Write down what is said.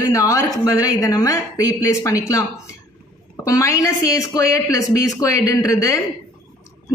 இந்த ஆருக்கு பதிலாக இதை நம்ம ரீப்ளேஸ் பண்ணிக்கலாம். அப்போ minus a square plus b ஸ்கொயர்டுன்றது.